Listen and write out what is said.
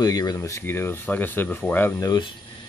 Get rid of the mosquitoes. Like I said before, I haven't noticed.